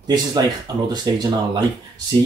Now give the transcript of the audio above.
This is like another stage in our life. See,